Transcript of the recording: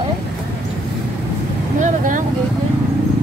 Wala ba ganang ko gate?